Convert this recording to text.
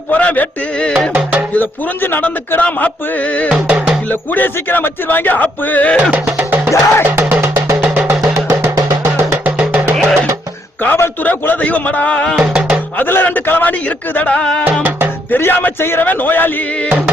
போறேன் வேட்டு. இத புரிஞ்சு நடந்துக்கடா மாப்பு, இல்ல கூடிய சீக்கிரம் வச்சிருவாங்க ஆப்பு. காவல்துறை குல தெய்வமடா, அதுல ரெண்டு களவாணி இருக்குதடா. தெரியாம செய்யறவன் நோயாளி.